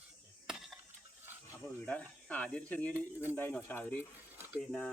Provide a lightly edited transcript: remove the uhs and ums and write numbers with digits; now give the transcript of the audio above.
അപ്പോൾ ഇവിടെ ആദ്യം ഒരു ചെറിയൊരു ഇതുണ്ടായിരുന്നു. പക്ഷെ അവർ പിന്നെ